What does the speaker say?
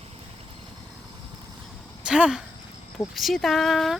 자, 봅시다.